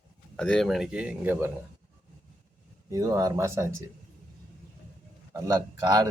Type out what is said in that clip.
அதே மணிக்கு இங்கே பாருங்கள், இதுவும் 6 மாதம் ஆச்சு. நல்லா காடு.